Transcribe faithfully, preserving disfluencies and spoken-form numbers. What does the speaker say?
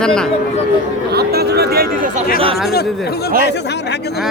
না। আপনার জন্য দিয়ে দিছে। আরে দিতে। হ্যাঁ।